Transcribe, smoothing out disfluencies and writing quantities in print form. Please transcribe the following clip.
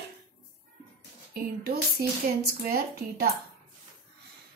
Into secant square theta.